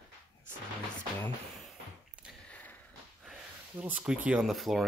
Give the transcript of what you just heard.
This is how it's been. A little squeaky on the flooring.